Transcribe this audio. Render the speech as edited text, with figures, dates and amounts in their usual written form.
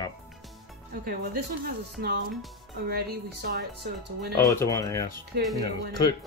Okay, well this one has a Snom already. We saw it, so it's a winner. Oh, it's a winner, yes. Clearly a winner.